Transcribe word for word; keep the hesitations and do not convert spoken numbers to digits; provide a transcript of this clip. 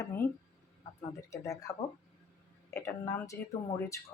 আমি আপনাদেরকে দেখাবো। এটার নাম যেহেতু মরিচ।